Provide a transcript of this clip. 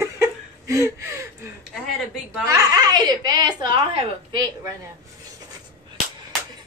I had a big bone. I ate it fast, so I don't have a fit right now.